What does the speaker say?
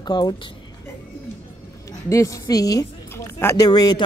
Out this fee at the rate.